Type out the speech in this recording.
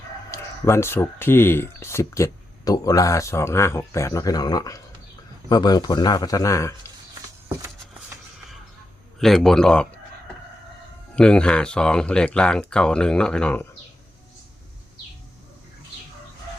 วันศุกร์ที่ 17 ตุลา 2568เนาะพี่น้องเนาะ มาเบิ่งผลลาวพัฒนา เลขบนออก 152เลขล่าง91เนาะพี่น้อง